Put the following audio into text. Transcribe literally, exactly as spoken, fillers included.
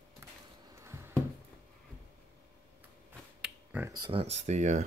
Right, so that's the uh,